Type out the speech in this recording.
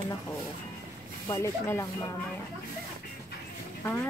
Ako. Balik na lang mamaya.